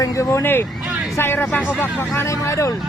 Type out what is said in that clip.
Giboni. Sa irapan ko bakbakanay mga idol.